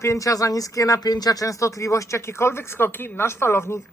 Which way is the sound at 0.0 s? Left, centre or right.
Left.